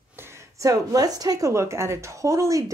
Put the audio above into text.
So let's take a look at a totally